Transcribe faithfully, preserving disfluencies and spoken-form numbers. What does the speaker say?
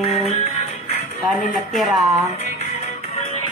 Kanin na tira.